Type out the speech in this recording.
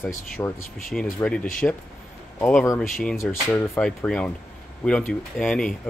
Nice and short. This machine is ready to ship. All of our machines are certified pre-owned. We don't do any of